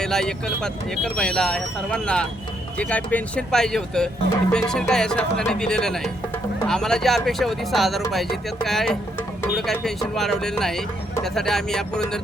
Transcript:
महिला, एकल महिला ह्या सर्वांना जे काय पेन्शन पाहिजे होतं ते पेन्शन काय या शासनाने दिलेलं नाही. आम्हाला जी अपेक्षा होती 6,000 रुपयाची, त्यात काय एवढं काय पेन्शन वाढवलेलं नाही. त्यासाठी आम्ही या पुरंदर.